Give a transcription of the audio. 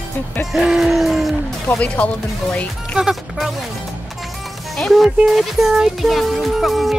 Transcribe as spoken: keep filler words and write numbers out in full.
Probably taller than Blake. Probably. Look at If it's standing up, it'll probably be